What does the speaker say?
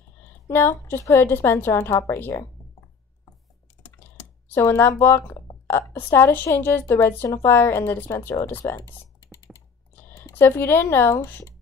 Now, just put a dispenser on top right here. So when that block status changes, the redstone will fire and the dispenser will dispense. So if you didn't know,